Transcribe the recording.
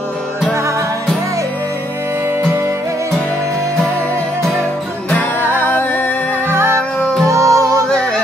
I am. Now that I know that.